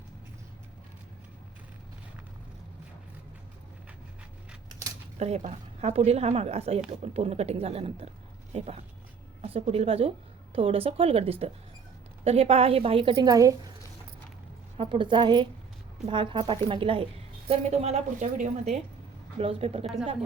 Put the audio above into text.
तर हे पहा, हा पुढील हा माग असा येतो, पण पूर्ण कटिंग झाल्यानंतर हे पहा असं पुढील बाजू थोडंसं खोलगट दिसतं. तर हे पहा, हे बाही कटिंग आहे, हा पुढचा आहे भाग, हा पाठीमागील आहे. तर मी तुम्हाला पुढच्या व्हिडिओमध्ये blouse paper cutting दाखवते.